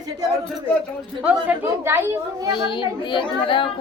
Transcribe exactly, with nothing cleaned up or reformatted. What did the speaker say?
ହଉ, ସେଠି ଯାଇ। ইট দিয়ে ঘেরাও।